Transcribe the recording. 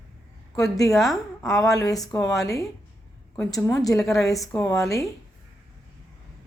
కొద్దిగా ఆవాలు వేసుకోవాలి. కొంచెము జీలకర్ర వేసుకోవాలి.